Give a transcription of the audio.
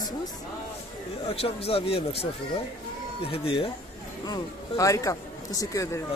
Akşam güzel bir yemek sofrada, bir hediye. Harika. Teşekkür ederim.